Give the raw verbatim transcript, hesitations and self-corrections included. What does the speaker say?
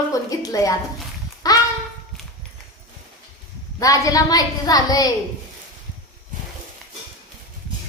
ओळखून घेतलंय आता. हा. दाजीला माहिती झालंय.